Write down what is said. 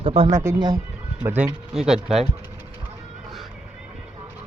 તપાસ ના કરી નાખે બધા એક જ ખાય.